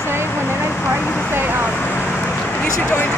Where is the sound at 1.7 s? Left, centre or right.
Left.